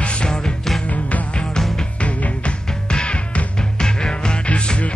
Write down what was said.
Started there right on the floor. And you should.